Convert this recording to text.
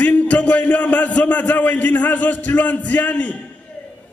Zintrongo ilio amba zo madza wengine hazo zitrilwa ndziani.